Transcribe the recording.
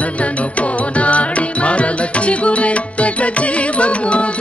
నన్ను పోనాడి మరల చిగురెత్తగ జీవము.